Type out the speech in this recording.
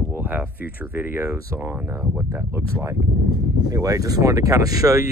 We'll have future videos on what that looks like. Anyway, just wanted to kind of show you.